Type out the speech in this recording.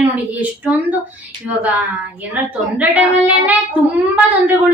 ನೋಡಿ ಎಷ್ಟೊಂದು ಇವಾಗ ಏನಾದ್ರು ತೊಂದರೆ ಟೈಮಲ್ಲೇನೆ ತುಂಬಾ ತೊಂದರೆಗಳು.